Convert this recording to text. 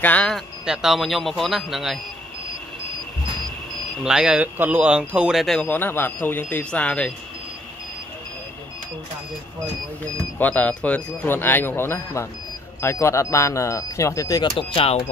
ការតាក់ទងមកខ្ញុំបងប្អូនណាហ្នឹងហើយតម្លៃគាត់លក់ធូរដែរទេបងប្អូនណាបាទធូរជាងទីផ្សារទេ គាត់ធ្វើខ្លួនឯងបងប្អូនណាបាទហើយគាត់អត់បានភ្ញាស់ទេគាត់ទុកចោល។